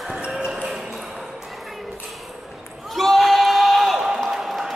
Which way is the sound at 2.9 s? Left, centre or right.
Centre.